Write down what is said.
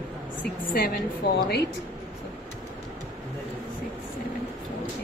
6748 6748.